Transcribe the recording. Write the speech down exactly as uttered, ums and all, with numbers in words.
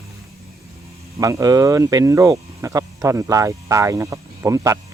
บังเอิญเป็นโรคนะครับ ท่อนปลายตายนะครับ ผมตัด